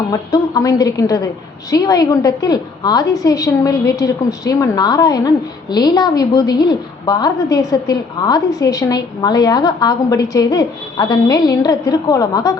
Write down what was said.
மட்டும் அமைந்திருக்கின்றது. ஸ்ரீவைகுண்டத்தில் ஆதிசேஷன் மேல் வீற்றிருக்கும் ஸ்ரீமன் நாராயணன் லீலா விபூதியில் பாரத தேசத்தில் ஆதிசேஷனை மலையாக ஆகும்படி செய்து அதன் மேல் நின்ற திருக்கோலமாக.